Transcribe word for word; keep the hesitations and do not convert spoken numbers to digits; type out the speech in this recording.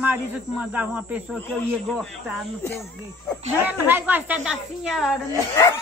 Marisa que mandava uma pessoa que eu ia gostar, não sei o quê. Não, ela não vai gostar da senhora, não sei.